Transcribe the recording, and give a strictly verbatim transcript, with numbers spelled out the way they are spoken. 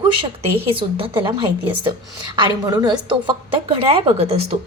शकते हे सुद्धा त्याला माहिती असतं आणि म्हणूनच तो फक्त घड्याळ बघत असतो.